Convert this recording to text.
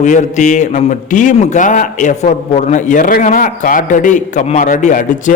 உயர்த்தி நம்ம டீமுக்காக எஃபோர்ட் போடணும். இறங்கினா காட்டடி கம்மாரடி அடிச்சே.